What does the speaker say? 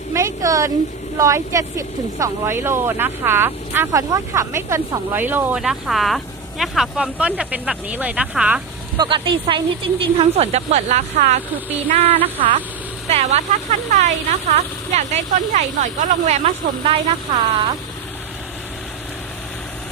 ไม่เกิน 170ถึง200 โลนะคะอ่ะขอโทษค่ะไม่เกิน 200 โลนะคะเนี่ยค่ะ ฟอร์มต้นจะเป็นแบบนี้เลยนะคะ ปกติไซส์นี้จริงๆทางสวนจะเปิดราคาคือปีหน้านะคะ แต่ว่าถ้าท่านใดนะคะ อยากได้ต้นใหญ่หน่อยก็ลองแวะมาชมได้นะคะ